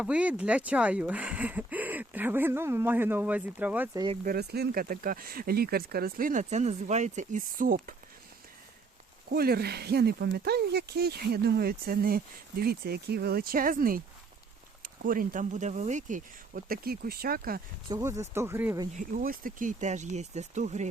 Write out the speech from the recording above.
Трави для чаю. Трави, ну, маю на увазі трава, це якби рослинка, така лікарська рослина, це називається ісоп. Колір я не пам'ятаю який, я думаю, це не, дивіться, який величезний. Корінь там буде великий. От такий кущака всього за 100 гривень. І ось такий теж є за 100 гривень.